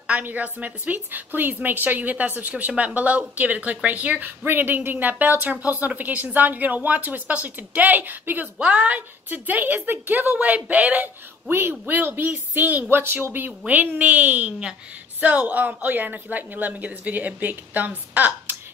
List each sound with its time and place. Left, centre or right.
0.0 s a woman's voice: right
8.5 s a woman's voice: centre